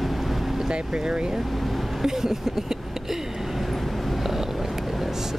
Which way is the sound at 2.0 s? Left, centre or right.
Centre.